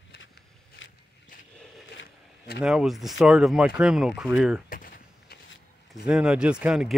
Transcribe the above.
And that was the start of my criminal career. Because then I just kind of